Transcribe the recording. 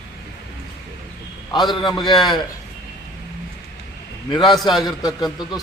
ಆದರೆ ನಮಗೆ ನಿರಾಸೆ ಆಗಿರ್ತಕ್ಕಂಥದ್ದು.